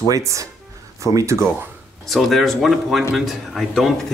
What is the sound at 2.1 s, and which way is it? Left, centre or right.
Speech, centre.